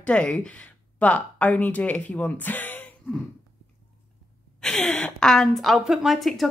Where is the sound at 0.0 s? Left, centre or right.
Left.